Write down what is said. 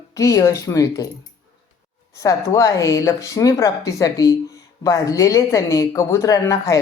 नक्की यश मिळते. सातवं आहे, लक्ष्मी प्राप्तीसाठी भाजलेले चणे कबुतरांना खायला.